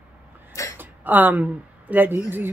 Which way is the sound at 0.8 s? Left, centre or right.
Right.